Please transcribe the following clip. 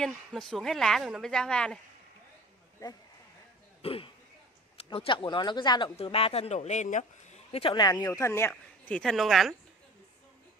Nó xuống hết lá rồi nó mới ra hoa này. Đây. Một chậu của nó cứ dao động từ 3 thân đổ lên nhá. Cái chậu nào nhiều thân ấy thì thân nó ngắn.